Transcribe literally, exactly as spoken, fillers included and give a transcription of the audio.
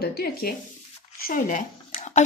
Diyor ki şöyle.